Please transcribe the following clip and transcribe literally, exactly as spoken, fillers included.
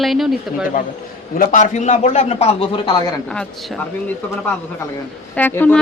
অনলাইনেও নিতে পারবেন। নিতে পারবেন। এগুলো পারফিউম না বললে আপনার পাঁচ বছরের কালার গ্যারান্টি। আচ্ছা। পারফিউম ইউজ করবেন, পাঁচ বছর কালার গ্যারান্টি। এখন।